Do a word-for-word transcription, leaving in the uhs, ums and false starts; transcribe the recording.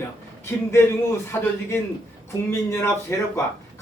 김대중의 사조직인 국민연합 세력과.